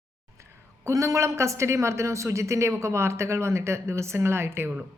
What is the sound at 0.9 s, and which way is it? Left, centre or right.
A woman's voice, right.